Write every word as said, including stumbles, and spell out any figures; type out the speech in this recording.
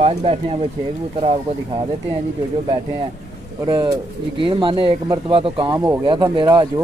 आज बैठे हैं वो छः कबूतर आपको दिखा देते हैं जी, जो जो बैठे हैं। और यकीन माने एक मरतबा तो काम हो गया था मेरा जो।